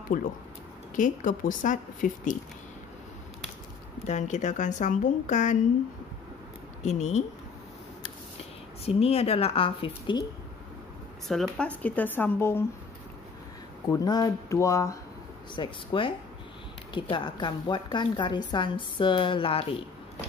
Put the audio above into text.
Okey, ke pusat 50. Dan kita akan sambungkan ini. Sini adalah R50. Selepas kita sambung guna dua set square, kita akan buatkan garisan selari.